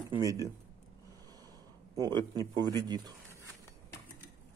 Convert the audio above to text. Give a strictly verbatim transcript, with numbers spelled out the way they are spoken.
Меди. Ну, это не повредит.